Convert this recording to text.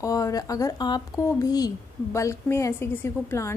और अगर आपको भी बल्क में ऐसे किसी को प्लांट